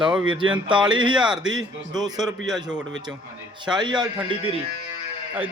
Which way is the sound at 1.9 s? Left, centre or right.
Centre.